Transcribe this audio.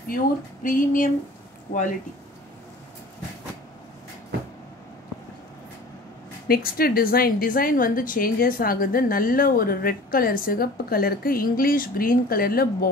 Pure premium quality. Next design வந்து changes ஆகுது. நல்ல ஒரு ரெட் கலர், சிகப்பு கலருக்கு இங்கிலீஷ் க்ரீன் கலரில்.